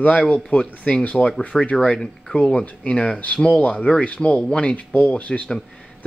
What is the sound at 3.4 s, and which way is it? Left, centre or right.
Speech, left.